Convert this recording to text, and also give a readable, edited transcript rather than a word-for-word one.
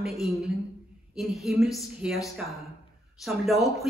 Med englen en himmelsk hærskare, som lovpriser.